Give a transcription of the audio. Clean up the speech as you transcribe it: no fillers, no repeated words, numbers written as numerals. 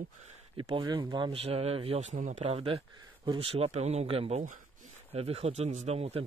I powiem wam, że wiosna naprawdę ruszyła pełną gębą. Wychodząc z domu, ten